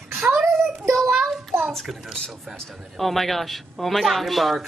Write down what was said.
How does it go out though? It's going to go so fast down that hill. Oh my gosh. Oh my gosh.